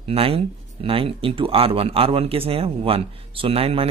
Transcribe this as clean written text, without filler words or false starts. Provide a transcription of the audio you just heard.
9 9 into R1। R1 के छ यहाँ? 1। So 9।